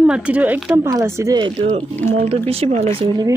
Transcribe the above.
Mati tu ekdam bhal ase de, etu mol tu bishi bhal ase hoile bi.